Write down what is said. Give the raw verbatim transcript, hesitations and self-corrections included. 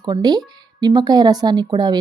నిమ్మకాయ రసాన్ని కూడా.